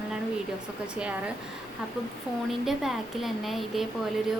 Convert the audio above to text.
വീഡിയോസൊക്കെ ചെയ്യാറ്. അപ്പോൾ ഫോണിന്റെ ബാക്കിൽ തന്നെ ഇതേപോലൊരു